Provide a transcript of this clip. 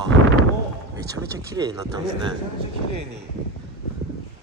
めちゃめちゃ綺麗になってますね。めちゃめちゃ綺麗に。